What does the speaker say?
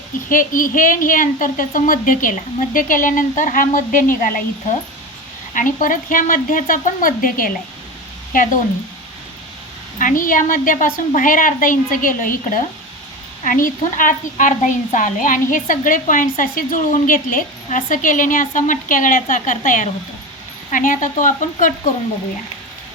हे हे आणि हे अंतर त्याचं मध्य केला. मध्य केल्यानंतर हा मध्य निघाला इथं आणि परत ह्या मध्याचा पण मध्य केला आहे ह्या दोन्ही. आणि या मध्यापासून बाहेर अर्धा इंच गेलो इकडं आणि इथून आत अर्धा इंच आलो आहे आणि हे सगळे पॉईंट्स असे जुळवून घेतलेत. असं केल्याने असा मटक्या गळ्याचा आकार तयार होतो. आणि आता तो आपण कट करून बघूया.